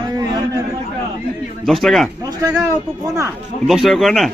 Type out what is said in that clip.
10 টাকা? 10 টাকা তো কোনা। 10 টাকা করে না?